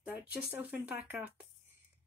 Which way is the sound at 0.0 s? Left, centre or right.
Right.